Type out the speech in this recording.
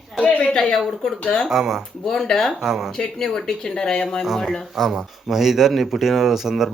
ఉప్పిట్టయ్యా ఉడుకుడుగా. ఆమా. బోండా. ఆమా. చట్నీ వడ్డించిండారయ్యా మా అమ్మోళ్ళు. ఆమా. మహీధర్, నీ పుట్టినరోజు సందర్భంగా.